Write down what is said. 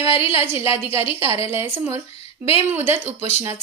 जानेवारीला जिल्हाधिकारी कार्यालयासमोर बेमुदत उपोषणाचा.